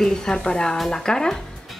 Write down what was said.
Utilizar para la cara.